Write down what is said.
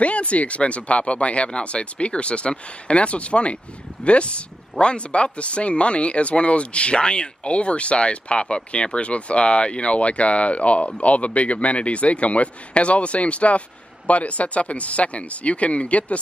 Fancy expensive pop-up might have an outside speaker system, and that's what's funny. This runs about the same money as one of those giant oversized pop-up campers with, you know, like all the big amenities they come with. Has all the same stuff, but it sets up in seconds. You can get this